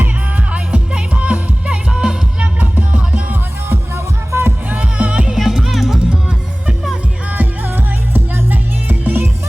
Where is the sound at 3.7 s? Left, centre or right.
Right.